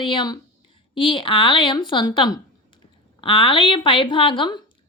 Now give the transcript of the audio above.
ఈ ఆలయం సొంతం. ఆలయ పైభాగం.